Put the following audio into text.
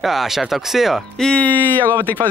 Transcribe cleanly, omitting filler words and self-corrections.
Ah, a chave tá com você, ó. E agora vou ter que fazer.